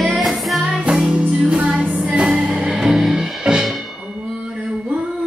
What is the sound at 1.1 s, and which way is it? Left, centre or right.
Music, right.